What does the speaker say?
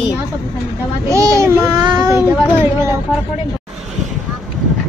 ଦવા।